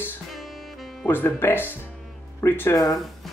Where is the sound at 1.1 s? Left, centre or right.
Left.